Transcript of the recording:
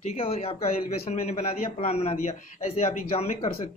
ठीक है। और आपका एलिवेशन मैंने बना दिया, प्लान बना दिया, ऐसे आप एग्जाम में कर सकते।